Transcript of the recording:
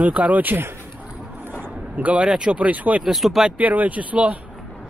Ну и, короче говоря, что происходит, наступает первое число.